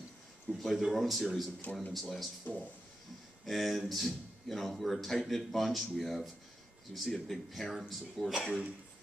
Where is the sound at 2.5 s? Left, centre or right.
Left.